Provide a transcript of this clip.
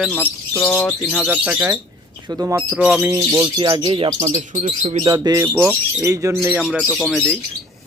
মাত্র 3000 টাকায়। শুধুমাত্র আমি বলছি আগে যে আপনাদের সুযোগ সুবিধা দেব, এই জন্যেই আমরা এত কমে দিই।